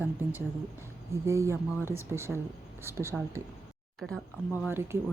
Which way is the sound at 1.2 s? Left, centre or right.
Centre.